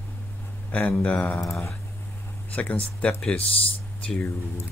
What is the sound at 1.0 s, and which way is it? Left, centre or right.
Speech, left.